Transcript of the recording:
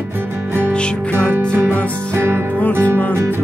Çıkarttım astım portmanto.